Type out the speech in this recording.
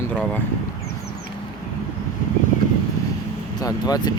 Дрова. Так, 20.